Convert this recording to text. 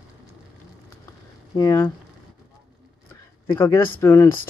Yeah. I think I'll get a spoon and